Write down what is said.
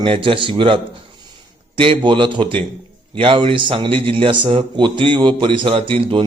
करण्याच्या शिबिरात ते बोलत होते. यावेळी सांगली जिल्ह्यासह कोथळी व परिसरातील दोन.